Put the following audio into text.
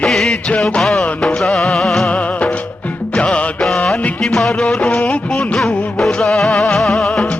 ఈ జవానురా, త్యాగానికి మరో రూపు నువ్వురా.